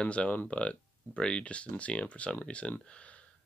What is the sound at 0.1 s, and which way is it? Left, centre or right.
Speech, left.